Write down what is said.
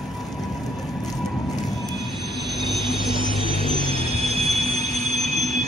(no speech)